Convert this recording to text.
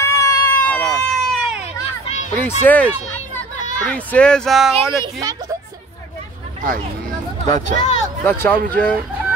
Olha lá. Princesa! Princesa, olha aqui. Aí, dá tchau. Dá tchau, Midian.